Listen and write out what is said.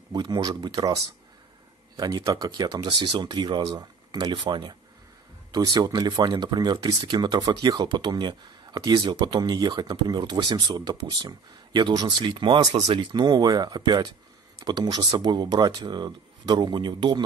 Может быть, раз, а не так, как я там за сезон 3 раза на Лифане. То есть я вот на Лифане, например, 300 километров отъехал, потом мне отъездил, потом мне ехать, например, вот 800, допустим. Я должен слить масло, залить новое опять, потому что с собой его брать в дорогу неудобно.